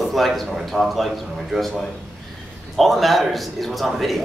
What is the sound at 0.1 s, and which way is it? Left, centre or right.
A man's voice, centre.